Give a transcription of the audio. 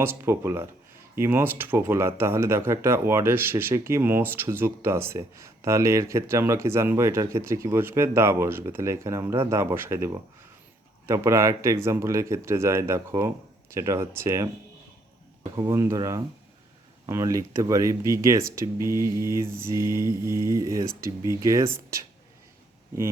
Most popular, most popular. তাহলে দেখো, একটা ওয়ার্ডের শেষে কি মোস্ট যুক্ত আছে। তাহলে এর ক্ষেত্রে আমরা কি জানবো? এটার ক্ষেত্রে কি বসবে? দা বসবে। তাহলে এখানে আমরা দা বসাই দেব। তারপরে আরেকটা এক্সাম্পলের ক্ষেত্রে যাই। দেখো, সেটা হচ্ছে, দেখো বন্ধুরা, আমরা লিখতে পারি biggest, BEGEST, biggest.